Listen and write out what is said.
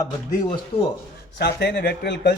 બધી વસ્તુઓ સાથે એને બેક્ટેરિયલ.